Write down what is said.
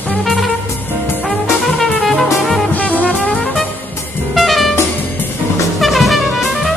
(no speech)